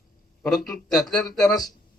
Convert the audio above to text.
परंतु त्यातल्या त्यांना.